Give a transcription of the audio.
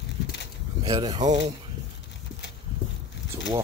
I'm heading home to walk.